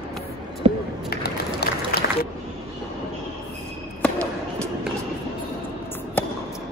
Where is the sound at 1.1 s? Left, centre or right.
Left.